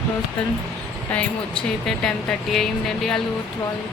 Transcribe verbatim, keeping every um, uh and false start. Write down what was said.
ప్రస్తుతం టైం వచ్చి అయితే టెన్ థర్టీ అయిందండి. వాళ్ళు ట్వెల్వ్.